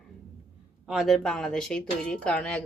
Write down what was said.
আমাদের বাংলাদেশেই তৈরি, কারণ।